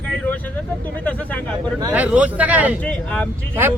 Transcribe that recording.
काही रोष असेल तर तुम्ही तसं सांगा, परंतु नाही, रोषचं काय? आमची जी साहेब.